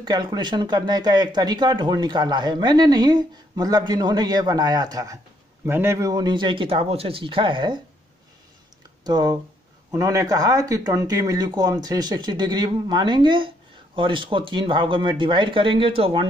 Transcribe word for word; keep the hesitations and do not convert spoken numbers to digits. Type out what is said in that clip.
Calculation करने का एक तरीका ढूंढ निकाला है। मैंने नहीं, मतलब जिन्होंने ये बनाया था, मैंने भी वो नीचे किताबों से सीखा है। तो उन्होंने कहा कि बीस मिली को हम तीन सौ साठ डिग्री मानेंगे और इसको तीन भागों में डिवाइड करेंगे तो।